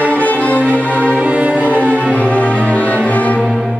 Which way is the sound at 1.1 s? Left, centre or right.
Right.